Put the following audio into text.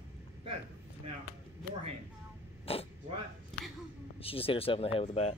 Better. Now, more hands. What? She just hit herself in the head with a bat.